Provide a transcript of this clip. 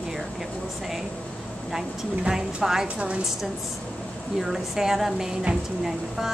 Here it will say 1995, for instance, Yearly Santa, May 1995.